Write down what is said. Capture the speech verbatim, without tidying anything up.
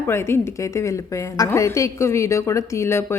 అప్పుడైతే ఇంటికైతే వెళ్ళిపోయాను. అక్కడైతే ఎక్కువ వీడియో కూడా తీయలేకపోయాను.